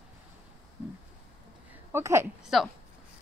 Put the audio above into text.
Okay, so.